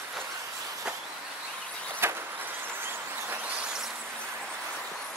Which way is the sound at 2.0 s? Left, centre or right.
Right.